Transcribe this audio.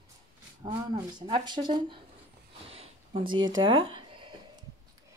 Oh, noch ein bisschen abschütteln. Und siehe da,